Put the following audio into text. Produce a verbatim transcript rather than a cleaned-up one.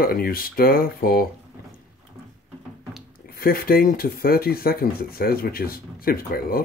And you stir for fifteen to thirty seconds, it says, which is seems quite a lot.